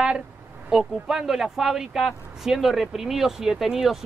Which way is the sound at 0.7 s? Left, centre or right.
Centre.